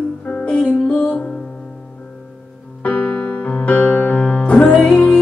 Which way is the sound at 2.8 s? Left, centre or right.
Left.